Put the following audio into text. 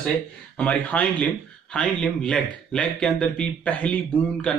से हमारी hind limb leg के अंदर भी पहली बोन का।